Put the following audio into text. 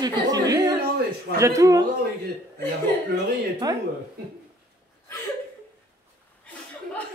Continuer, Non, mais je crois Il y a tout, hein. Elle a pleuré et tout. Ouais.